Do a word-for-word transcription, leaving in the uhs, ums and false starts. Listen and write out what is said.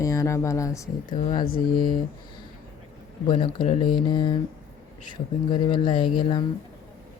আরা ভালো আছি। তো আজ বোনকরে লইনে শপিং করিবার লাগে গেলাম।